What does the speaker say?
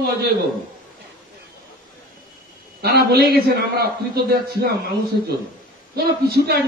অজয় বাবু, তারা বলে গেছেন আমরা অকৃতদার ছিলাম মানুষের জন্য, কোনো কিছুটা।